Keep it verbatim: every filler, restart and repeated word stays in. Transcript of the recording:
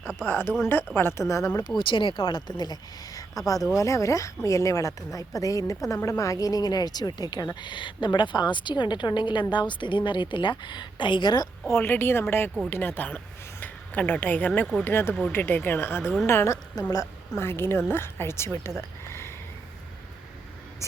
അപ്പോൾ അതുകൊണ്ട് വളർത്തുന്ന, നമ്മൾ പൂച്ചേനെയൊക്കെ വളർത്തുന്നില്ലേ, അപ്പോൾ അതുപോലെ അവർ മുയലിനെ വളർത്തുന്ന. ഇപ്പോൾ ദേ ഇന്നിപ്പോൾ നമ്മുടെ മാഗീനെ ഇങ്ങനെ അഴിച്ചു വിട്ടേക്കാണ്. നമ്മുടെ ഫാസ്റ്റ് കണ്ടിട്ടുണ്ടെങ്കിൽ എന്താവും സ്ഥിതി എന്നറിയത്തില്ല. ടൈഗർ ഓൾറെഡി നമ്മുടെ കൂട്ടിനകത്താണ്. കണ്ടോ, ടൈഗറിനെ കൂട്ടിനകത്ത് പൂട്ടിയിട്ടേക്കാണ്. അതുകൊണ്ടാണ് നമ്മൾ മാഗീനെ ഒന്ന് അഴിച്ചു വിട്ടത്.